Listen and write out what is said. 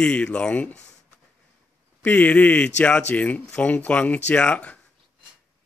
龙，碧绿佳景风光佳。